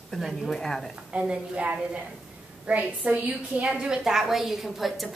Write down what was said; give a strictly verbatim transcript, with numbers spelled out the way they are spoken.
And then you add it. And then you add it in. Right, so you can do it that way. You can put